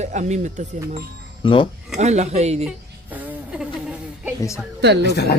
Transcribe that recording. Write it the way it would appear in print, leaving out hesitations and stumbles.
A mí me está llamando. ¿No? Ay, la Heidi. Esa. Está loca.